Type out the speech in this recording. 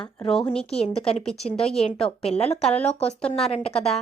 రోహిణికి ఎందుకు అనిపించిందో ఏంటో, పిల్లలు కలలోకి వస్తున్నారంట కదా.